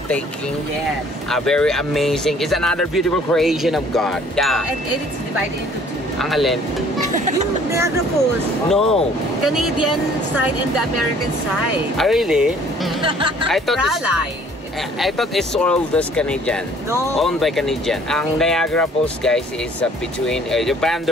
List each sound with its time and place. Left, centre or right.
1.3 s speech: centre
6.1 s speech: centre
7.2 s speech: right
8.6 s speech: centre
12.0 s speech: centre
13.0 s speech: centre
13.5 s speech: centre